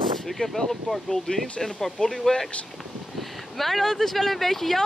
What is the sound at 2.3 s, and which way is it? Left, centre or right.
Speech, left.